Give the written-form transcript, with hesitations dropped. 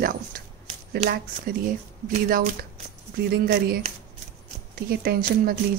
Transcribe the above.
Out, relax करिए, breathe out, breathing करिए, ठीक है, टेंशन मत लीजिए।